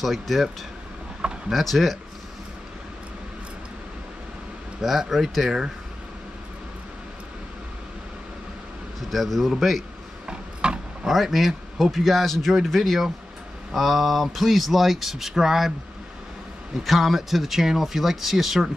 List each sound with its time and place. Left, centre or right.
0.0 s speech: centre
1.5 s speech: centre
4.8 s speech: centre
9.1 s speech: centre
10.2 s a sound: right
11.1 s speech: centre
16.7 s speech: centre